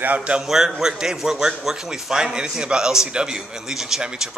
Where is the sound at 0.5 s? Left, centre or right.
Centre.